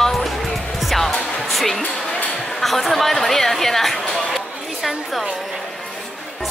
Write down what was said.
小群啊，我真的不知道该怎么念了，天哪！第三种。